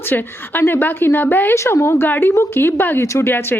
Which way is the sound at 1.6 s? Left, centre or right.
Left.